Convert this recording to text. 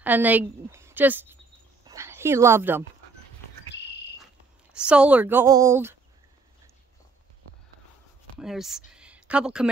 And they just, he loved them. Solar Gold. There's a couple.